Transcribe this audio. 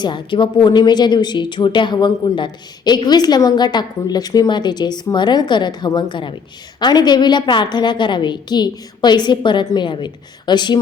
किंवा पौर्णिमेच्या दिवशी छोट्या हवनकुंडात 21 लवंगा टाकून लक्ष्मी मातेचे स्मरण करत हवन करावे आणि देवीला प्रार्थना करावी की पैसे परत मिळावेत अशी.